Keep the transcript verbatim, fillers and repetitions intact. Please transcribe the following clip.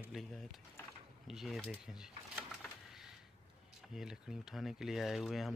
के लिए आए थे। ये देखें जी, ये लकड़ी उठाने के लिए आए हुए हैं हम।